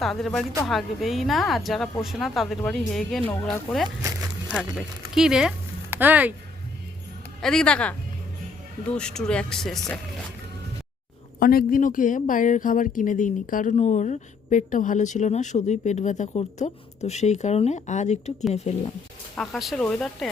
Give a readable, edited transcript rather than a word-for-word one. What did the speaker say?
তাদের বাড়ি তো হাগবেই না, আর যারা পোষে না তাদের বাড়ি হেগে নোংরা করে থাকবে। কি রে, এই এদিকে দেখা, দুষ্টুর অ্যাক্সেস একটা। অনেকদিন ওকে বাইরের খাবার কিনে দিইনি, কারণ ওর পেটটা ভালো ছিল না, শুধুই পেট ব্যথা করতো। তো সেই কারণে আজ একটু কিনে ফেললাম। আকাশের ওয়েদারটা।